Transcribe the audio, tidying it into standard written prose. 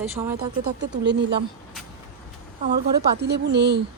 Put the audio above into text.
তাই সময় থাকতে থাকতে তুলে নিলাম। আমার ঘরে পাতিলেবু নেই।